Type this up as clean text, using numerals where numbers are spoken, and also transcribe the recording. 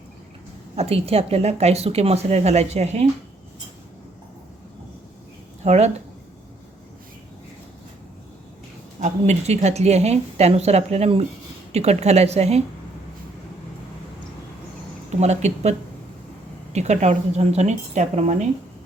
आता इथे आपल्याला काही सुके मसाले घालायचे आहे. हळद, आपण मिरची घातली आहे, त्यानुसार आपल्याला तिखट घालायचं आहे. तुम्हाला कितपत तिखट आवडतं झणझणीत त्याप्रमाणे.